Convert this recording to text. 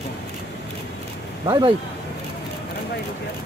भाई भाई।